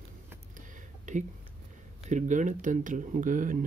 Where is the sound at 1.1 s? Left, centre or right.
Right.